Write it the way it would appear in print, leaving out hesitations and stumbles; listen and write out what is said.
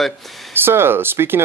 So, speaking